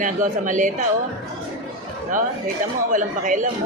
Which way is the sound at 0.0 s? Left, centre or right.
Right.